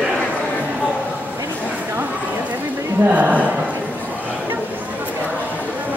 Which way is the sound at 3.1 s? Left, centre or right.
Right.